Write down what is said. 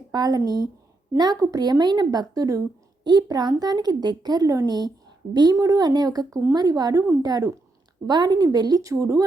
చెప్పాలని నాకు ప్రియమైన భక్తుడు ఈ ప్రాంతానికి దగ్గరలోనే భీముడు అనే ఒక కుమ్మరివాడు ఉంటాడు. వాడిని వెళ్ళి చూడు.